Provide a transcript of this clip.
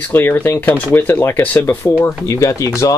Basically everything comes with it. Like I said before, you've got the exhaust.